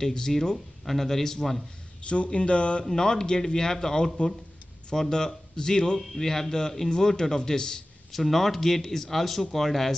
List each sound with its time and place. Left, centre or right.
0.0 s speech: centre
2.0 s speech: left
2.9 s speech: centre
8.1 s speech: centre